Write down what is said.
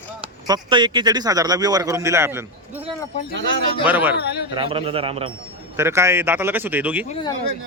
फक्त 41,000ला व्यवहार करून दिलाय आपल्याला. दुसऱ्याला 45. बरोबर. राम राम दादा, राम राम. तर काय दाताला कसे होते दोघी? पुरे झाले होते.